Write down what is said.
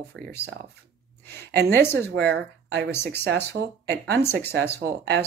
For yourself. And this is where I was successful and unsuccessful as